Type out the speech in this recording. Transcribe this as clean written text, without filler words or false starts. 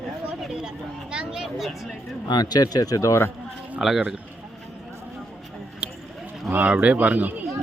ஆ சரி சரி சரி, தோறேன் அழகாக இருக்கு. அப்படியே பாருங்க.